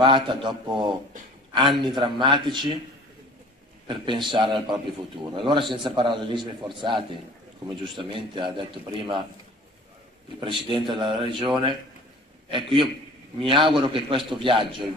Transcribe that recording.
Dopo anni drammatici per pensare al proprio futuro. Allora, senza parallelismi forzati, come giustamente ha detto prima il Presidente della Regione, ecco, io mi auguro che questo viaggio, il